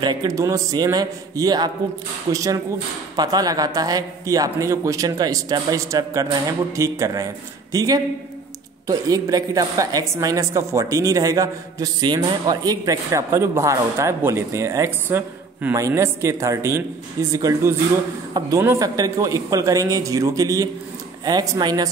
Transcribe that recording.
Bracket दोनों same है, ये आपको क्वेश्चन को पता लगाता है कि आपने जो क्वेश्चन का step by step कर रहे हैं वो ठीक कर रहे हैं, ठीक है। तो एक ब्रैकेट आपका x minus का 14 ही रहेगा जो सेम है, और एक ब्रैकेट आपका जो बाहर होता है वो लेते हैं x minus के 13 is equal to 0। अब दोनों फैक्टर को इक्वल करेंगे 0 के लिए, x minus